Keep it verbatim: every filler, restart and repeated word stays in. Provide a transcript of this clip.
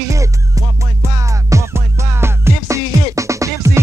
Hit one point five, one point five. M C Hit, M C.